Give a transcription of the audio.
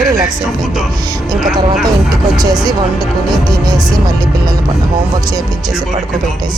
Relax అయిపోయింది. ఇంకా తర్వాత ఇంటికి వచ్చేసి వండుకుని తినేసి మళ్ళీ పిల్లల్ని హోంవర్క్ చేయించేసి పడుకోబెట్టేసి.